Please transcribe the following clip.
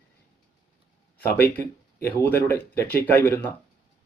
സഭയ്ക്ക് യഹൂദരുടെ രക്ഷയ്ക്കായി വരുന്ന.